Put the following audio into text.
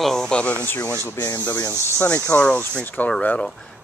Hello, Bob Evans here, Winslow BMW in sunny Colorado Springs, Colorado.